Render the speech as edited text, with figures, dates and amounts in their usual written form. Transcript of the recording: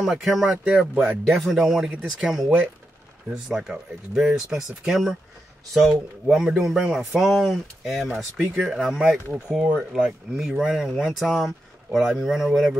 My camera out there, but I definitely don't want to get this camera wet. This is like a very expensive camera. So what I'm going to do is bring my phone and my speaker, and I might record like me running one time or like me running or whatever.